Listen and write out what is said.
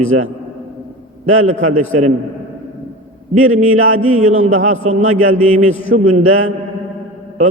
Bize. Değerli kardeşlerim, bir miladi yılın daha sonuna geldiğimiz şu günde.